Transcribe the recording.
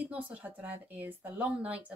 Nos yr Hydref is The Long Night of